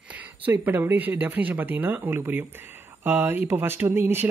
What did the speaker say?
So இப்போ definition பார்த்தீங்கன்னா உங்களுக்கு புரியும். இப்போ ஃபஸ்ட்டு வந்து இனிஷியல்.